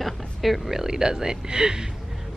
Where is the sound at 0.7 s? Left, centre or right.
Centre.